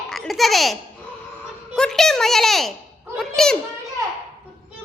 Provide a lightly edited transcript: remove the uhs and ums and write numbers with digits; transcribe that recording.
அடுத்தது குட்டி முயலே குட்டி.